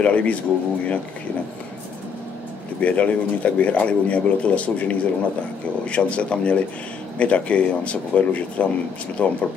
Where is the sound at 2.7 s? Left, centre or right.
Left.